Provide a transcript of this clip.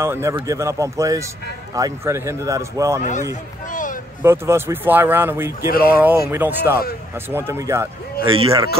And never giving up on plays. I can credit him to that as well. I mean, both of us, we fly around and we give it our all and we don't stop. That's the one thing we got. Hey, you had a